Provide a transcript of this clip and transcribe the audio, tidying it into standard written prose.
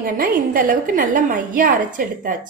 இந்த அளவுக்கு நல்லா மையா அரைச்சி எடுத்தாச்சு.